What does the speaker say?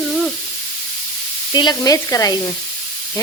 તિલક match કરાયું.